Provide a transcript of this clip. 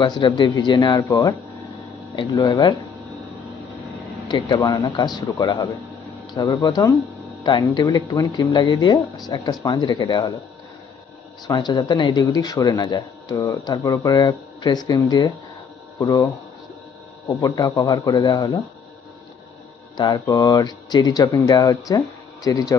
Syrup দিয়ে ভিজিয়ে নেওয়ার পর এগুলো এবার কেকটা বানানোর কাজ শুরু করা হবে। সর্বপ্রথম ডাইনিং টেবিলে একটুখানি ক্রিম লাগিয়ে দিয়ে একটা স্পঞ্জ রেখে দেওয়া হলো, স্পঞ্জটা যাতে না এদিক ওদিক সরে না যায়। তো তারপর ওপরে ফ্রেশ ক্রিম দিয়ে পুরো ওপরটা কভার করে দেওয়া হলো। তারপর চেরি চপিং দেওয়া হচ্ছে। চেরি।